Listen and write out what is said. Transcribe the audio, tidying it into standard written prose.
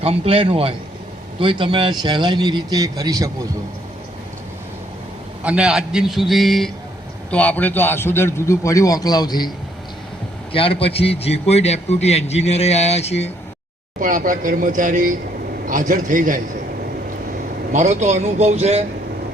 Complain હોય તોય તમે સહેલાઈની રીતે કરી શકો છો. અને આજ દિન સુધી તો આપણે તો આસોદર જુદું પડ્યું આંકલાવથી, ત્યાર પછી જે કોઈ ડેપ્યુટી એન્જિનિયરે આવ્યા છે પણ આપણા કર્મચારી હાજર થઈ જાય છે. મારો તો અનુભવ છે.